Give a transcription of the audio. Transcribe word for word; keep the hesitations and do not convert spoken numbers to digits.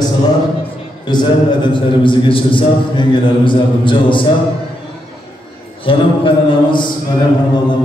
Yasalar, güzel adetlerimizi geçirsek, yengelerimiz yardımcı olsa, hanım kaynanamız Meryem Hanım ablamız.